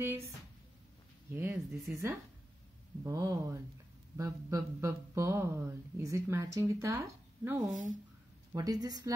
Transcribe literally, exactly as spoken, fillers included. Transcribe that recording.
This? Yes, this is a ball. B b b ball. Is it matching with R? No. What is this flower?